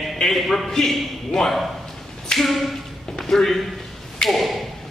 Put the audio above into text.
8. Repeat. 1, 2, 3, 4.